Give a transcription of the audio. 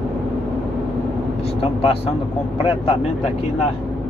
Estamos passando completamente aqui na